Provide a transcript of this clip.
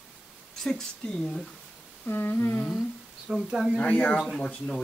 16. Sometime in Now you how much now?